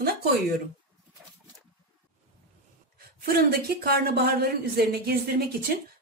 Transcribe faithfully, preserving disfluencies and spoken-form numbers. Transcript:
Koyuyorum. Fırındaki karnabaharların üzerine gezdirmek için.